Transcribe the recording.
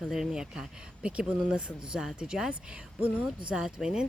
Yakar. Peki bunu nasıl düzelteceğiz? Bunu düzeltmenin